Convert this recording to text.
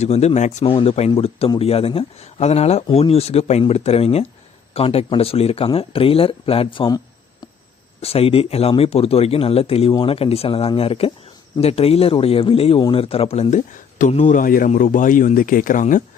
வந்து மேக்ஸிமம் வந்து பயன்படுத்த முடியாதுங்க. அதனால் ஓன் யூஸுக்கு பயன்படுத்துகிறவங்க காண்டாக்ட் பண்ண சொல்லியிருக்காங்க. Trailer, platform, side எல்லாமே பொறுத்த வரைக்கும் நல்ல தெளிவான கண்டிஷனில் தாங்க இருக்குது. இந்த ட்ரெய்லருடைய விலை ஓனர் தரப்புலேருந்து 90,000 ரூபாய் வந்து கேட்குறாங்க.